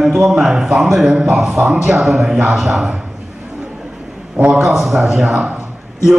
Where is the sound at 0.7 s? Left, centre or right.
Centre.